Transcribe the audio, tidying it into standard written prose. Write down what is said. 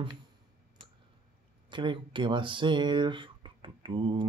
Creo que va a ser.